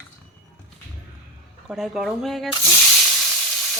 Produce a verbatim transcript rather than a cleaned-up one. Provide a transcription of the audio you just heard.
কড়াই গরম হয়ে গেছে।